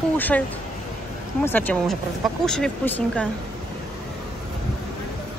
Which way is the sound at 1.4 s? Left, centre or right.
Centre.